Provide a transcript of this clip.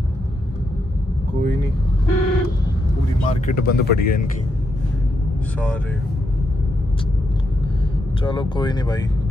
कोई नहीं, पूरी मार्केट बंद पड़ी है इनकी सारे। चलो कोई नहीं भाई।